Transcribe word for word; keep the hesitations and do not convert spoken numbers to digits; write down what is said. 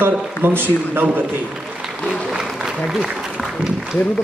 मङ्सिर नौ गते।